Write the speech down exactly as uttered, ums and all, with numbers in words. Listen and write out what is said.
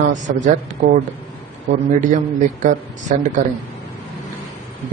Subject code और medium लिखकर send करें।